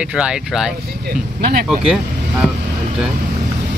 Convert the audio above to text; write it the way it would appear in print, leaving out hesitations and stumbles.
Try, try. Okay, I'll try.